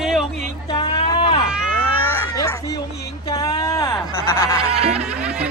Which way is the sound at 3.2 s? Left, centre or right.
Centre.